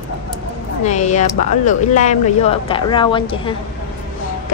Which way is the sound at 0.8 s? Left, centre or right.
Left.